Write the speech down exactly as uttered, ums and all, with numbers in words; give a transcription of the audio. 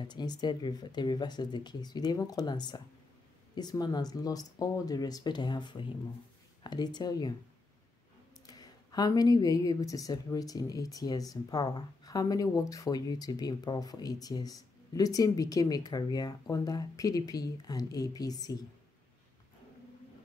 Instead, the reverse is the case. You dey even call answer. This man has lost all the respect I have for him. I dey tell you. How many were you able to separate in eight years in power? How many worked for you to be in power for eight years? Looting became a career under P D P and A P C.